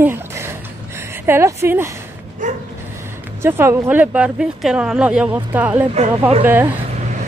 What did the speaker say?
Niente. E alla fine giocavo con le Barbie, che era una noia mortale, però vabbè.